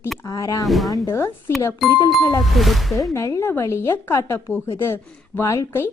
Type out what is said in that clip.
ஆறாம் ஆண்டு சில புரிதல்களை கொடுத்து நல்ல வழியை காட்டப்போகுது. வாழ்க்கை.